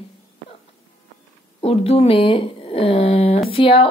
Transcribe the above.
उर्दू में।